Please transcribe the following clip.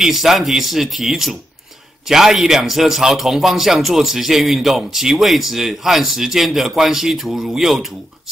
第13题是题组，甲乙两车朝同方向做直线运动，其位置和时间的关系图如右图。